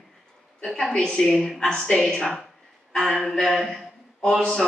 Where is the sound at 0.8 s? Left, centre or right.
Centre.